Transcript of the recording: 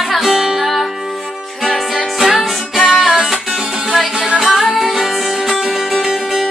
Help me now, 'cause they're just girls breaking hearts.